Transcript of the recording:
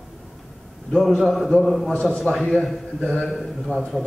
دور المؤسسات الاصلاحية عندها مثل ما تفضل.